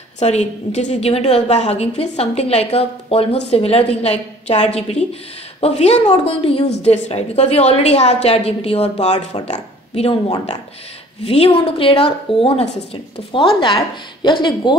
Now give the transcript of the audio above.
Sorry, this is given to us by Hugging Face, something like a almost similar thing like ChatGPT. But we are not going to use this, right? Because we already have ChatGPT or Bard for that. We don't want that. We want to create our own assistant. So for that, you actually go